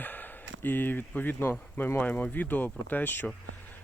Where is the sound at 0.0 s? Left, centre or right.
Left.